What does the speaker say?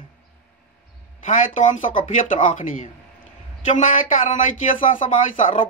ថែទាំសុខភាពទាំងអស់គ្នា។ ចំណែកករណីជាសះស្បើយសរុប។